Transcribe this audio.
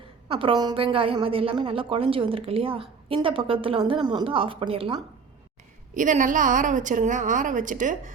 அப்புறம் வெங்காயம் அது எல்லாமே நல்லா குழஞ்சி வந்திருக்கு இல்லையா? இந்த பக்கத்தில் வந்து நம்ம வந்து ஆஃப் பண்ணிடலாம். இதை நல்லா ஆற வச்சுருங்க. ஆற வச்சுட்டு.